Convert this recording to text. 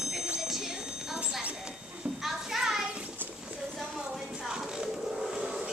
Bring me the tooth of leopard. I'll try. So Zomo went off.